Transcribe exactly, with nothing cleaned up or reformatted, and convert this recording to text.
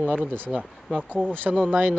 があるんですが、まあ、校舎の内の。